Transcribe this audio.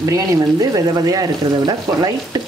பிரியாணி வந்து வித விதையாக இருக்கிறத விட லைட்டு.